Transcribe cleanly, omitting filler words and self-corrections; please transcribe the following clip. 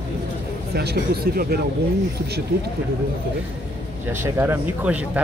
Você acha que é possível haver algum substituto para o Dudu na TV? Já chegaram a me cogitar.